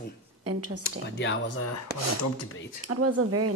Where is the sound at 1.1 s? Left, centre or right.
Left.